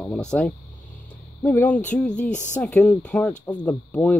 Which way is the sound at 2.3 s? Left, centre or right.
Left.